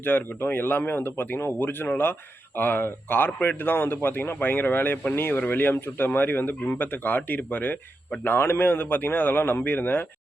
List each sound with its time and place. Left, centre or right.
0.0 s speech: left